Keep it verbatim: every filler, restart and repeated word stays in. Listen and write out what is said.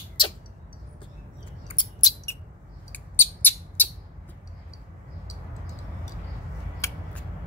(no speech)